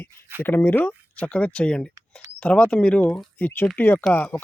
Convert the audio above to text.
ఇక్కడ మీరు చక్కగా చేయండి. తర్వాత మీరు ఈ చెట్టు యొక్క ఒక